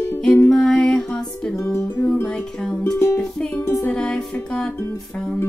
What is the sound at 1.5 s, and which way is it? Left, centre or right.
Music, left.